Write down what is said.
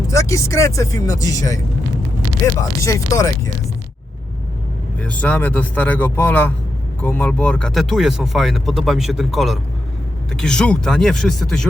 To jakiś skręcę film na dzisiaj. Chyba, dzisiaj wtorek jest. Wjeżdżamy do Starego Pola koło Malborka. Te tuje są fajne, podoba mi się ten kolor. Taki żółty, a nie wszyscy te zielone.